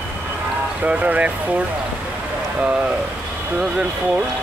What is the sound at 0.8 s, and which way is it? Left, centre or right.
Speech, right.